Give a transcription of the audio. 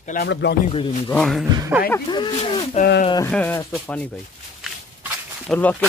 তাহলে আমরা ব্লগিং করে নিব। সো ফানি ভাই। ওর ব্লগকে।